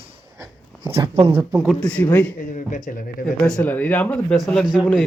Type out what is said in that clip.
ঝাপ্পাং ঝাপ্পাং করতেছি ভাই। এই যে ব্যাচেলার, এটা ব্যাচেলার, এটা আমরা তো ব্যাচেলার জীবনে।